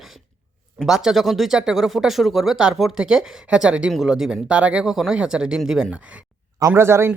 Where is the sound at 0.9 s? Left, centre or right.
Centre.